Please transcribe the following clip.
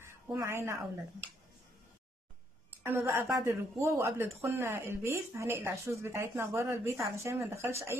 ومعانا أولادنا. اما بقى بعد الرجوع وقبل دخولنا البيت فهنقلع ال shoes بتاعتنا بره البيت علشان ما ندخلش اي.